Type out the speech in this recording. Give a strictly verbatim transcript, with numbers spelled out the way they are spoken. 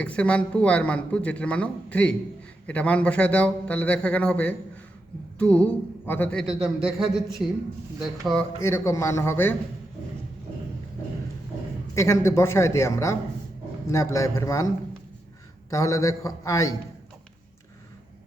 এক্সের মান টু, ওয়াইয়ের মান টু, জেডের মানও থ্রি। এটা মান বসায় দাও, তাহলে দেখো এখানে হবে টু, অর্থাৎ এটা যদি আমি দেখা দিচ্ছি, দেখো এরকম মান হবে। এখান থেকে বসায় দিই আমরা ন্যাবলা এফের মান, তাহলে দেখো আই.